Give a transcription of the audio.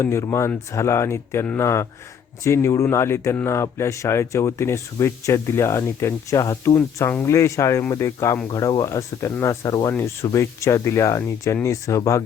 निर्माण झाला आणि त्यांना जे निवडून आले त्यांना आपल्या शाळेच्या वतीने शुभेच्छा दिल्या आणि त्यांच्या हातून चांगले शाळेमध्ये काम घडावं असं त्यांना सर्वांनी शुभेच्छा दिल्या आणि ज्यांनी सहभाग.